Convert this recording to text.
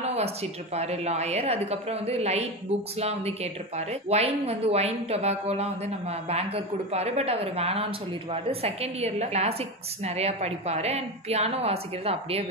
வாசிச்சிட்டு இருப்பாரு லாயர். அதுக்கப்புறம் வந்து லைட் புக்ஸ்லாம் வந்து கேட்டிருப்பாரு. ஒயின் வந்து ஒயின் டொபாக்கோலாம் வந்து நம்ம பேங்கர் கொடுப்பாரு. பட் அவர் வேணான்னு சொல்லிடுவாரு. செகண்ட் இயர்ல கிளாசிக்ஸ் நிறையா படிப்பார் அண்ட் பியானோ வாசிக்கிறது அப்படியே.